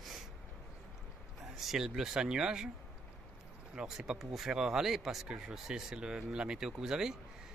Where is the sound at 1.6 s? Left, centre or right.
Centre.